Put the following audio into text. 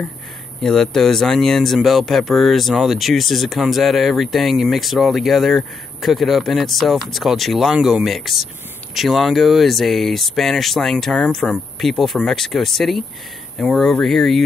You let those onions and bell peppers and all the juices that comes out of everything, you mix it all together, cook it up in itself. It's called Chilango mix. Chilango is a Spanish slang term from people from Mexico City, and we're over here